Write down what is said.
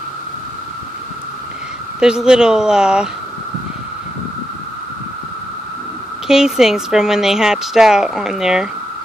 There's little casings from when they hatched out on there.